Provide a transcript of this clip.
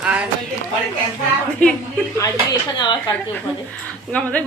আর আজকে এখানে, আবার কালকে ওখানে। আমাদের।